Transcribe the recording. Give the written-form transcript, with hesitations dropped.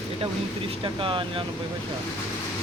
এটা 29 টাকা 99 পয়সা।